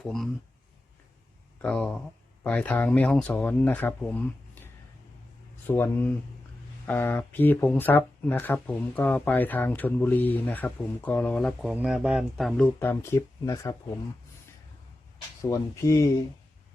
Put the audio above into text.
ผม ก็ปลายทางแม่ฮ่องสอนนะครับผม ส่วน พี่พงทรัพย์นะครับ ผมก็ปลายทางชลบุรีนะครับ ผมก็รอรับของหน้าบ้านตามรูปตามคลิปนะครับผม ส่วนพี่